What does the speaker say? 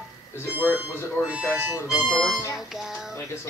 Is it where was it already fastened where the Velcro was? Yeah. I guess.